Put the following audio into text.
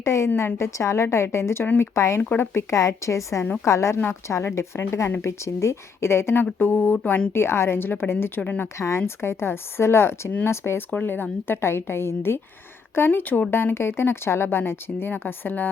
అయిందంటే చాలా టైట్ అయింది. చూడండి, మీకు పైన కూడా పిక్ యాడ్ చేశాను. కలర్ నాకు చాలా డిఫరెంట్గా అనిపించింది. ఇదైతే నాకు 220 ఆ రేంజ్లో పడింది. చూడండి, నాకు హ్యాండ్స్కి అయితే అస్సలు చిన్న స్పేస్ కూడా లేదు, అంత టైట్ అయ్యింది. కానీ చూడ్డానికైతే నాకు చాలా బాగా నచ్చింది. నాకు అస్సలు.